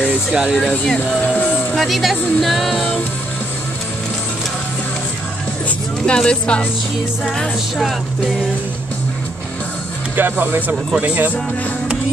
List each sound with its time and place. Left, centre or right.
0.1 s speech: centre
1.2 s speech: left
1.8 s speech: centre
6.0 s speech: centre
10.1 s speech: right